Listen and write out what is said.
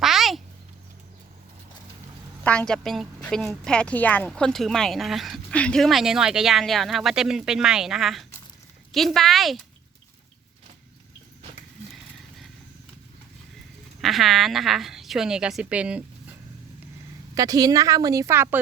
ไป ตังจะเป็นแพะที่ยานคนถือใหม่นะคะ ถือใหม่หน่อยๆก็ยานแล้วนะคะ ว่าแต่มันเป็นใหม่นะคะ กินไป อาหารนะคะ ช่วงนี้ก็สิเป็นกระถินนะคะมื้อนี้ฟ้าเปิด